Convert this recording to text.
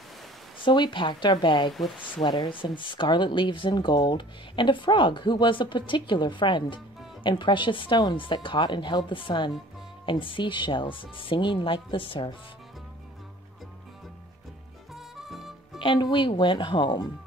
So we packed our bag with sweaters and scarlet leaves and gold, and a frog who was a particular friend, and precious stones that caught and held the sun, and seashells singing like the surf. And we went home.